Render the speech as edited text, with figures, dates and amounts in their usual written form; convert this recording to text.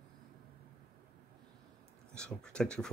This will protect you from